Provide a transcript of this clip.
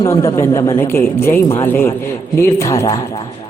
ನೊಂದ ಬೆಂದ ಮನಗೆ ಜೈಮಾಲೆ ನಿರ್ಧಾರ.